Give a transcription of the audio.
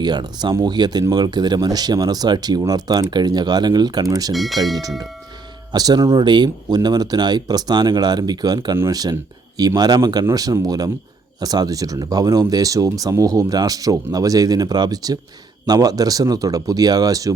സാമൂഹിക തിന്മകൾക്കെതിരെ മനുഷ്യ മനസാക്ഷി ഉണർത്താൻ കഴിഞ്ഞ കാലങ്ങളിൽ കൺവെൻഷനും കഴിഞ്ഞിട്ടുണ്ട്. അശരണരുടെയും ഉന്നമനത്തിനായി പ്രസ്ഥാനങ്ങൾ ആരംഭിക്കുവാൻ കൺവെൻഷൻ, ഈ മാരാമൺ കൺവെൻഷൻ മൂലം സാധിച്ചിട്ടുണ്ട്. ഭവനവും ദേശവും സമൂഹവും രാഷ്ട്രവും നവചൈതന്യം പ്രാപിച്ച് നവദർശനത്തോടെ പുതിയ ആകാശവും.